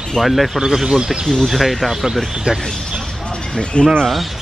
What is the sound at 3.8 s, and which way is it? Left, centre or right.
Speech, left.